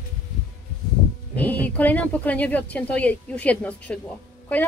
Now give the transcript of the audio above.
I kolejnemu pokoleniowi odcięto już jedno skrzydło. Kolejna